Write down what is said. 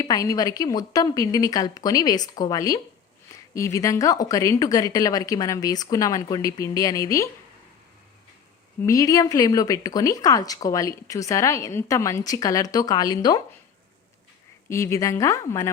పైన వరకు మొత్తం పిండిని కలుపుకొని వేసుకోవాలి. ఈ విధంగా ఒక 2 గరిటెల వరకు మనం వేసుకున్నాం అనుకోండి, పిండి అనేది మీడియం ఫ్లేమ్లో పెట్టుకొని కాల్చుకోవాలి. చూసారా ఎంత మంచి కలర్తో కాలిందో. ఈ విధంగా మనం.